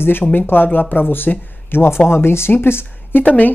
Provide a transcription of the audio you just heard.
Deixam bem claro lá para você de uma forma bem simples e também.